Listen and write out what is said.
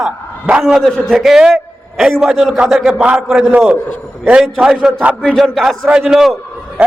বাংলাদেশে থেকে এই ওবায়দুল কাদেরকে পার করে দিল, এই 626 জনকে আশ্রয় দিল।